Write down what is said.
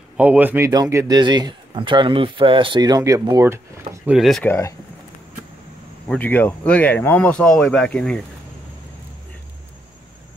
Hold with me, don't get dizzy. I'm trying to move fast so you don't get bored. Look at this guy. Where'd you go? Look at him, almost all the way back in here.